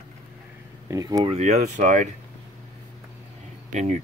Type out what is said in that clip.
And you come over to the other side and you